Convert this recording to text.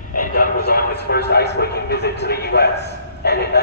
And Doug was on his first icebreaking visit to the U.S. And in